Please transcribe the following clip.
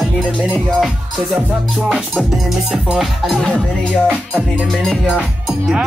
I need a minute, y'all. 'Cause y'all talk too much, but then misinformed. I need a minute, y'all. I need a minute, y'all. You